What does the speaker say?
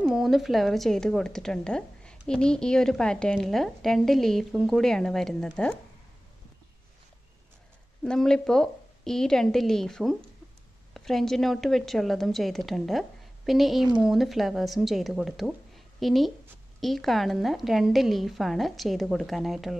3 flower ചെയ്ത് കൊടുത്തിട്ടുണ്ട്. ഇനി ഈ ഒരു പാറ്റേണിൽ 2 ലീഫും കൂടിയാണ് വരുന്നത്. നമ്മളിപ്പോൾ ഈ 2 ലീഫും ഫ്രഞ്ച് not വെച്ചുള്ളതും ചെയ്തിട്ടുണ്ട്. പിന്നെ ഈ 3 ഫ്ലവേഴ്സും ചെയ്ത് കൊടുത്തു. ഇനി ഈ കാണുന്ന 2 ലീഫാണ് ചെയ്ത് കൊടുക്കാനായിട്ടുള്ളത്.